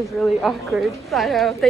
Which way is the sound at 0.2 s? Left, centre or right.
Centre.